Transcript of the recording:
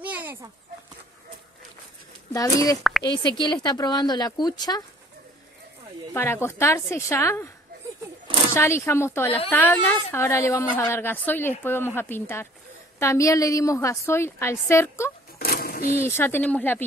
Miren eso. David, Ezequiel está probando la cucha para acostarse ya. Ya lijamos todas las tablas, ahora le vamos a dar gasoil y después vamos a pintar. También le dimos gasoil al cerco y ya tenemos la pintura.